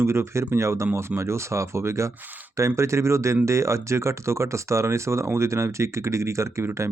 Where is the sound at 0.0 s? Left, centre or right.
Right.